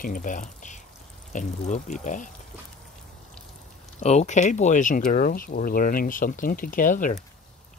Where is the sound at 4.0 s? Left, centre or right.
Left.